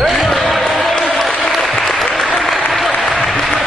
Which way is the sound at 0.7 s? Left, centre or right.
Centre.